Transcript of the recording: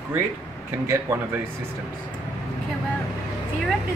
Grid can get one of these systems? Okay, well, VREP